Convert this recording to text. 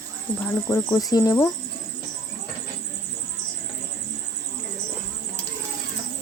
ভালো করে কষিয়ে নেব।